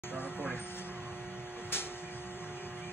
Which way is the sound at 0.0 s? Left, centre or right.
Left.